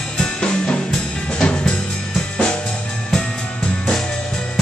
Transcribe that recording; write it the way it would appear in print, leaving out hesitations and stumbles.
(no speech)